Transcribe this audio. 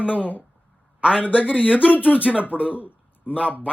ఆయన దగ్గర ఎదురు చూసినప్పుడు నా.